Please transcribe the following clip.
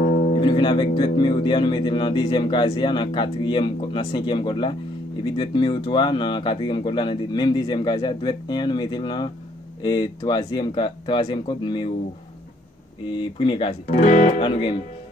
Epi nou vin avèk dwèt nimewo 2 a, nou mete l nan dezyèm kaze a, nan katriyèm, nan senkyèm kòd la. Epi dwèt nimewo 3 nan katriyèm kòd la, nan menm dezyèm kaze a. Dwèt 1 an, nou mete l nan twazyèm kòd nimewo premye kaze. La nou gen mi.